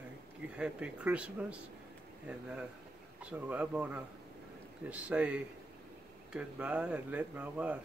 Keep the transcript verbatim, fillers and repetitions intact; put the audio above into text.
Happy Christmas. And uh, so I'm gonna just say goodbye and let my wife.